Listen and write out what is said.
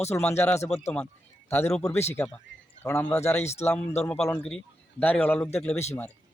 মুসলমান যারা আছে বর্তমান, তাদের উপর বেশি কাপা, কারণ আমরা যারা ইসলাম ধর্ম পালন করি, দাড়িওয়ালা লোক দেখলে বেশি মারে।